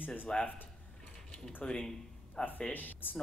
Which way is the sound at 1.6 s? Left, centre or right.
Left.